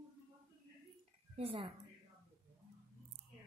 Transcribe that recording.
Не знаю.